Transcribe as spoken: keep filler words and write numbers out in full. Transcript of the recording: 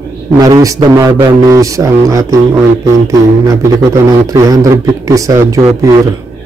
Maris Damar Varnish ang ating oil painting. Nabili ko ito ng three hundred fifty sa Jobir.